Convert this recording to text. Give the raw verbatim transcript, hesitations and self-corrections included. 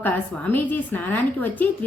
ఒక స్వామీజీ స్నానానికి వచ్చి.